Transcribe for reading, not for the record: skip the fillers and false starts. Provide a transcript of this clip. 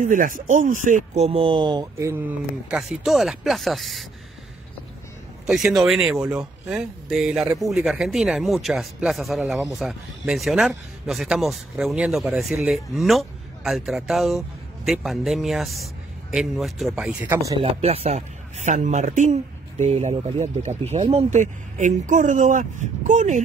De las 11, como en casi todas las plazas, estoy siendo benévolo, de la República Argentina, en muchas plazas, ahora las vamos a mencionar, nos estamos reuniendo para decirle no al Tratado de Pandemias en nuestro país. Estamos en la Plaza San Martín de la localidad de Capilla del Monte, en Córdoba, con el